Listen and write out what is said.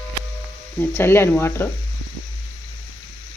నేను చల్లాను వాటర్.